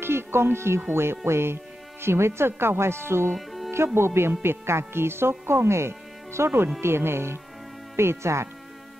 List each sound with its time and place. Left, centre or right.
0.0 s speech: right
3.3 s music: centre
3.7 s speech: right